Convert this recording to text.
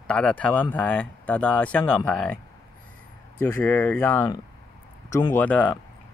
打打台湾牌，打打香港牌，就是让中国的。